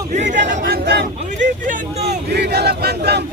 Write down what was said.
ఈటల పంతం, అవినీతి అంతం, ఈటల పంతం.